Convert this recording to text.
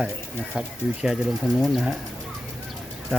นะครับวีลแชร์จะลงทางนู้นนะฮะ